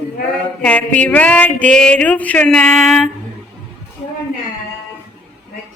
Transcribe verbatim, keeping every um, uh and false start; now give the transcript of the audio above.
Happy birthday Rupsona.